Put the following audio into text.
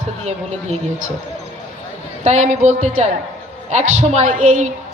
দিয়ে বলে দিয়ে গিয়েছে। তাই আমি বলতে চাই, এক সময় এই